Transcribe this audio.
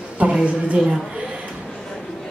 Произведению.